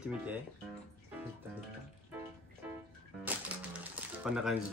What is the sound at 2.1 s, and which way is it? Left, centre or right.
Music, centre.